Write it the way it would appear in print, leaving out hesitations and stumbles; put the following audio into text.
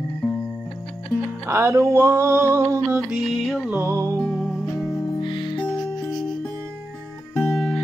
I don't wanna be alone.